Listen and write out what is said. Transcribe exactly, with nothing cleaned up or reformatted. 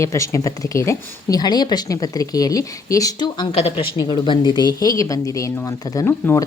ಪ್ರಶ್ನೆ ಪತ್ರಿಕೆ ಇದೆ. ಈ ಹಳೆಯ ಪ್ರಶ್ನೆ ಪತ್ರಿಕೆಯಲ್ಲಿ ಎಷ್ಟು ಅಂಕದ ಪ್ರಶ್ನೆಗಳು ಬಂದಿದೆ, ಹೇಗೆ ಬಂದಿದೆ ಎನ್ನುವಂಥದ್ದನ್ನು ನೋಡ್ತಾ.